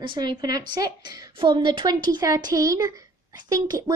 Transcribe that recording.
That's how you pronounce it. From the 2013, I think it was.